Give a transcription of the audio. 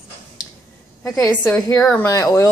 Okay, so here are my oil